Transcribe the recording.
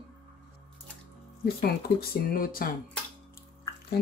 This one cooks in no time.